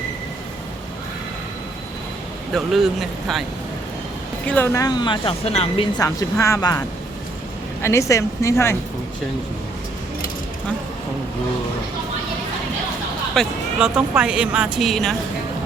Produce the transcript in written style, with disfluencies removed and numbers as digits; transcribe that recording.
เดี๋ยวลืมไงถ่ายที่เรานั่งมาจากสนามบิน 35 บาท อันนี้ same นี่เท่าไหร่ To change. ฮะ Don't go. ไปเราต้องไป MRT นะ